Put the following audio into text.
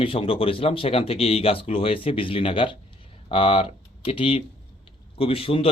সংগ্রহ করেছিলাম, সেখান থেকে এই গাছগুলো হয়েছে বিজলিনাগার। আর এটি খুবই সুন্দর।